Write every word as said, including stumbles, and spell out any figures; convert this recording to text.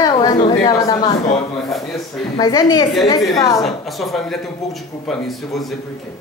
Ou é no Reserva da Mata? Na cabeça e, Mas é nesse, e aí, né, que fala. Tereza, A sua família tem um pouco de culpa nisso, eu vou dizer por quê.